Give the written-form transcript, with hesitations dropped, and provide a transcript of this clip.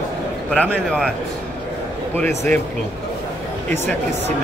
Para melhor. Por exemplo, esse aquecimento.